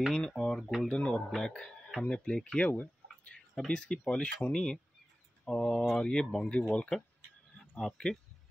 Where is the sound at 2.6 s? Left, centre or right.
Left.